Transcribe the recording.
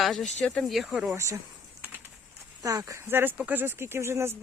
Що там є хороше. Так, зараз покажу, скільки вже нас.